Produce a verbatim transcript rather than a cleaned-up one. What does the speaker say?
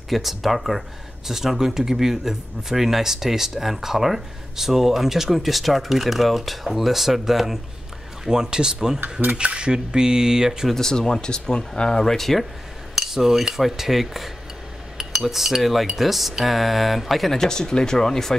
Gets darker, so it's not going to give you a very nice taste and color. So I'm just going to start with about lesser than one teaspoon, which should be, actually this is one teaspoon uh, right here. So if I take, let's say like this, and I can adjust it later on if I